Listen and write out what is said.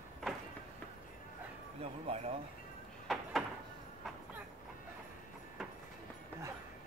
그냥 물 많이 나와.